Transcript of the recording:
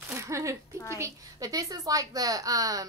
Pinky Pink. But this is like the